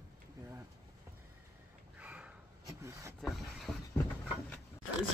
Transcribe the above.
Look at that. That is